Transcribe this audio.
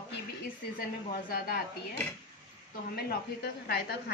लौकी भी इस सीज़न में बहुत ज़्यादा आती है, तो हमें लौकी का रायता।